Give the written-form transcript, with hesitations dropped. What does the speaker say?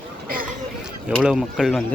எவ்வளோ மக்கள் வந்து.